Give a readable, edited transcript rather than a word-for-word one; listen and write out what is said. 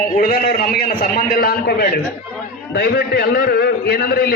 ಉಳ್ದನವ್ರು ನಮಗೇನು ಸಂಬಂಧ ಇಲ್ಲ ಅನ್ಕೋಬೇಡ್ರಿ. ದಯವಿಟ್ಟು ಎಲ್ಲರೂ ಏನಂದ್ರೆ ಇಲ್ಲಿ.